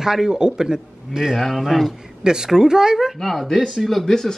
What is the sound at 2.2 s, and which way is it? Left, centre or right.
Speech, centre.